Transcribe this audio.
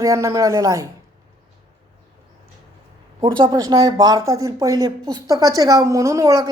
यांना मिळालेला आहे. पुढचा प्रश्न आहे, भारतातील पहिले पुस्तकाचे गाव म्हणून ओळखले.